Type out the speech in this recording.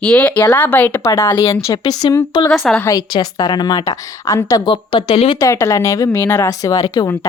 ఎలా బయటపడాలి అని చెప్పి సింపుల్గా సలహా ఇచ్చేస్తారనమాట. అంత గొప్ప తెలివితేటలు అనేవి మీనరాశి వారికి ఉంటాయి.